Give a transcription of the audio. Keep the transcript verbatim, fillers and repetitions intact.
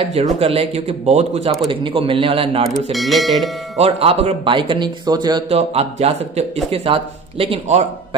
जरूर कर ले, क्योंकि बहुत कुछ आपको देखने को मिलने वाला है नार्जो से रिलेटेड। और आप अगर बाई करने की सोच रहे हो तो आप जा सकते हो इसके साथ, लेकिन और।